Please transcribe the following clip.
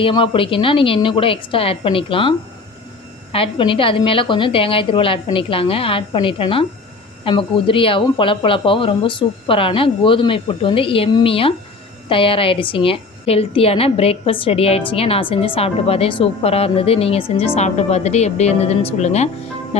அதிகமாக பிடிக்குன்னா நீங்கள் இன்னும் கூட எக்ஸ்ட்ரா ஆட் பண்ணிக்கலாம். ஆட் பண்ணிவிட்டு அது மேலே கொஞ்சம் தேங்காய் துருவல் ஆட் பண்ணிக்கலாங்க. ஆட் பண்ணிட்டேன்னா நமக்கு உதிரியாகவும் பொல பொலப்பாகவும் ரொம்ப சூப்பரான கோதுமை புட்டு வந்து எம்மியாக தயாராகிடுச்சிங்க. ஹெல்த்தியான பிரேக்ஃபாஸ்ட் ரெடி ஆகிடுச்சிங்க. நான் செஞ்சு சாப்பிட்டு பார்த்தேன், சூப்பராக இருந்தது. நீங்கள் செஞ்சு சாப்பிட்டு பார்த்துட்டு எப்படி இருந்ததுன்னு சொல்லுங்கள்.